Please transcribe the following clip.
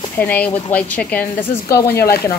Penne with white chicken. This is good when you're like in a